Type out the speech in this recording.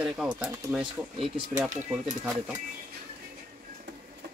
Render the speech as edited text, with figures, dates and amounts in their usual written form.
तरह का होता है। तो मैं इसको एक स्प्रे आपको खोल के दिखा देता हूँ।